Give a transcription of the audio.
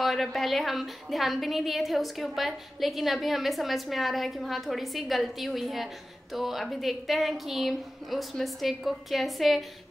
और पहले हम ध्यान भी नहीं दिए थे उसके ऊपर, लेकिन अभी हमें समझ में आ रहा है कि वहाँ थोड़ी सी गलती हुई है। तो अभी देखते हैं कि उस मिस्टेक को कैसे।